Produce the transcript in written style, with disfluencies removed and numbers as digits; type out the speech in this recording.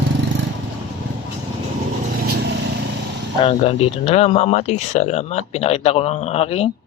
Hanggang dito na lang mga kamatik. Salamat. Pinakita ko lang ang aking